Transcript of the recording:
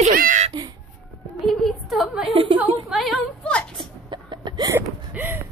Made me stub my own toe with my own foot.